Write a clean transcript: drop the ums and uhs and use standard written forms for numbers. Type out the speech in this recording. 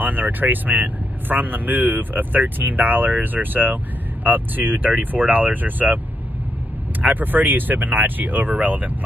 On the retracement from the move of $13 or so up to $34 or so. I prefer to use Fibonacci over relevant.